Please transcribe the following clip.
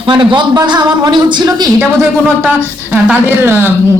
মানে গদ বাঁধা আমার মনে হচ্ছিল কি এটা বোধহয় কোনো একটা তাদের।